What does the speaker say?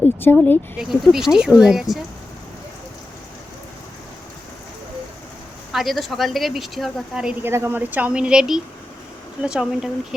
ইচ্ছা হলেই একটু খাই, ওই আর কি। আজকে তো সকাল থেকে বৃষ্টি হওয়ার কথা। আর এইদিকে দেখো আমাদের চাউমিন রেডি। চলো চাউমিনটা এখন খেয়ে।